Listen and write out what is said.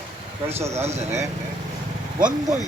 ಕಳಿಸೋದಲ್ಲದೆ ಒಂದು.